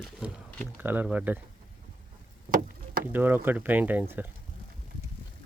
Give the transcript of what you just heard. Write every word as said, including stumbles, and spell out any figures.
Colour పడ్డది. ఈ door ఒక్కటి పెయింట్ అయింది సార్.